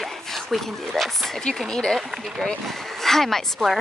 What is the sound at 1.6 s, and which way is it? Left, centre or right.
Speech, centre.